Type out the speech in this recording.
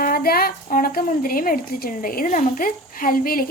സാധാ ഉണക്കമുന്തിരിയും എടുത്തിട്ടുണ്ട്. ഇത് നമുക്ക് ഹൽവയിലേക്ക്